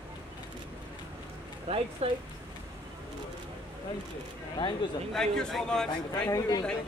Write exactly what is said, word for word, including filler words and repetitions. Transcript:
Right side. Thank you. Thank you sir. Thank you so much. Thank you. Thank you.